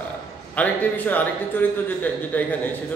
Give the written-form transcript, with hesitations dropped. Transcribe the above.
আরেকটি বিষয়, আরেকটি চরিত্র যেটা এখানে, সেটা।